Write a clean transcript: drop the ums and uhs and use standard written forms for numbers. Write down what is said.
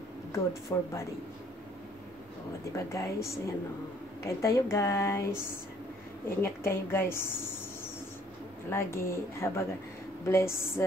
Good for body. O, di ba guys? Ayan o. Kain tayo guys. Ingat kayo guys. Lagi. Have a blessed.